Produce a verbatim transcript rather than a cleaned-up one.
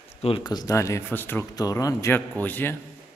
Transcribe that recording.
Только сдали инфраструктуру, джакузи.